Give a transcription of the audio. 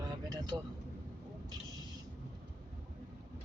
Grabe na to.